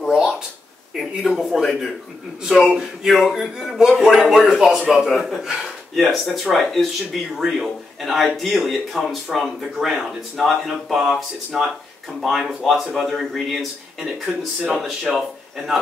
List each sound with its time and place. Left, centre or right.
0.0 s a sound: centre
0.9 s speech: centre
5.1 s speech: centre
5.4 s speech: centre